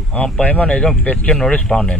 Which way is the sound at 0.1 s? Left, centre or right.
Left.